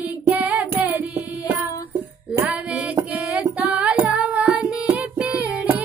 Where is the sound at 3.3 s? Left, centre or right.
Centre.